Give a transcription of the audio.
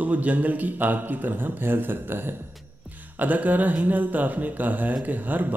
तो वो जंगल की आग की तरह फैल सकता है। अदाकारा हिना अल्ताफ़ ने कहा है कि हर।